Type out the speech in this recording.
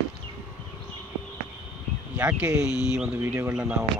ಯಾಕೆ ಈ ಒಂದು ವಿಡಿಯೋಗಳನ್ನ ನಾವು